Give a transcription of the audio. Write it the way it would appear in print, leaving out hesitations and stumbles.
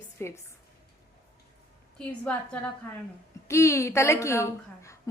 ফিপস chips বাচ্চারা খায় না। কি তাহলে কি? বড়রাও খায়।